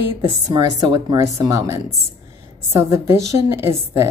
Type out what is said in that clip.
This is Marissa with Marissa Moments. So the vision is this.